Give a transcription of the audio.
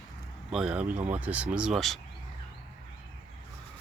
Bayağı bir domatesimiz var.